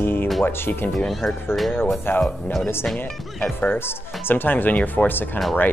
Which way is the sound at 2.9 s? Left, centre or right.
Left.